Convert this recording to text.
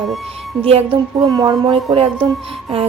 দিয়ে একদম পুরো মরমরে করে একদম।